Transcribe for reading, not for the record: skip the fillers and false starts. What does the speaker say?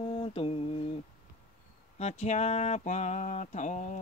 Ntuj tshiab puag thaum.